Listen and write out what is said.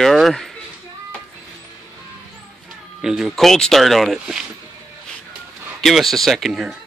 Are gonna do a cold start on it. Give us a second here.